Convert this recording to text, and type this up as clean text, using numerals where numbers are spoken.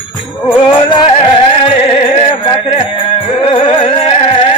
बोला रे।